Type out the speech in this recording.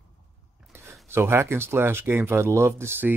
So hack and slash games, I'd love to see.